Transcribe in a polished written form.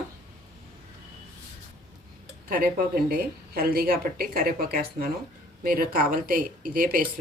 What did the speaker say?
కరివేపాకు అండి, హెల్దీ కాబట్టి కరివేపాకు వేస్తున్నాను. మీరు కావాలంటే ఇదే పేస్ట్లో.